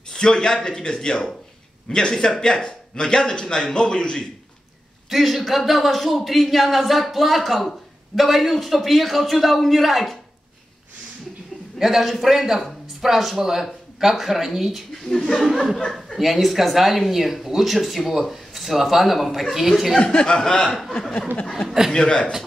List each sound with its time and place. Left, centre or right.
0.1 s a man's voice: centre
5.1 s speech: centre
11.8 s speech: centre
15.0 s speech: centre
15.4 s speech: centre
20.0 s a man's voice: left
21.5 s speech: centre
21.9 s a man's voice: centre